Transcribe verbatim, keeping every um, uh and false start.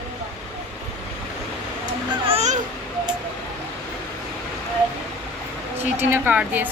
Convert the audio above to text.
चींटी ने काट दिया।